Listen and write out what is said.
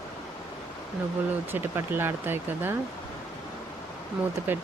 నువ్వులు చిటపటలాడతాయి కదా, మూత.